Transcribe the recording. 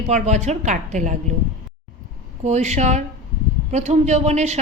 পর বছর কাটতে লাগলো। কৈশোর, প্রথম যৌবনের।